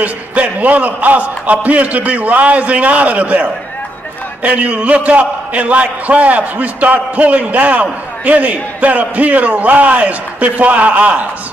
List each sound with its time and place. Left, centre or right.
0.0 s a man's voice: right